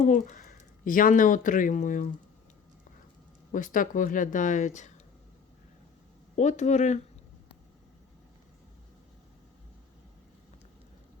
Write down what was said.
Я не отримую. Ось так виглядають отвори.